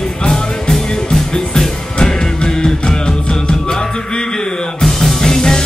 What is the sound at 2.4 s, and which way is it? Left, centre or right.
Music, left.